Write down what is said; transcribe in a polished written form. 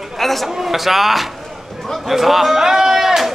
ありがとうございました。皆さん。